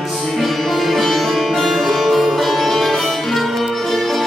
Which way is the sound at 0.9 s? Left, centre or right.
Centre.